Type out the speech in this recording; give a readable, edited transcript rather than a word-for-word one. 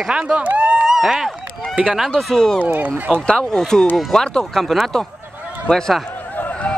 Dejando, y ganando su octavo o su cuarto campeonato. Pues.